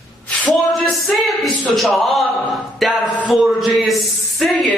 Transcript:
فرجه 3 24 در فرجه 3.